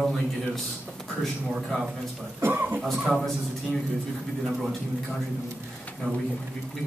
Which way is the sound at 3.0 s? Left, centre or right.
Centre.